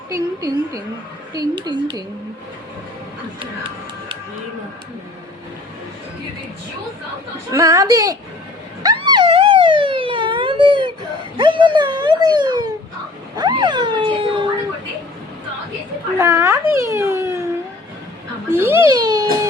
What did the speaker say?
టింగ్ టింగ్ టింగ్ టింగ్ టింగ్ టింగ్. నాది, అమ్మ, నాది, అమ్మ, నాది, నాది. ఈ.